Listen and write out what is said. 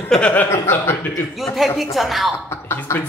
You take picture now. He's been